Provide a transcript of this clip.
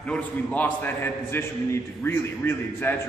Notice we lost that head position. We need to really, really exaggerate.